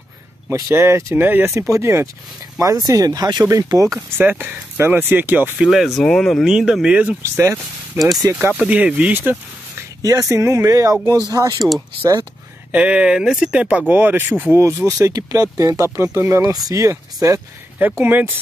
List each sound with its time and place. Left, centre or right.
0.5 s speech: right
2.6 s speech: right
3.4 s speech: right
4.2 s speech: right
5.6 s speech: centre
6.4 s speech: centre
7.2 s speech: right
8.3 s speech: right
8.6 s speech: centre
10.0 s speech: right
12.7 s speech: centre; by 14.7 s right
15.0 s speech: right
18.0 s speech: right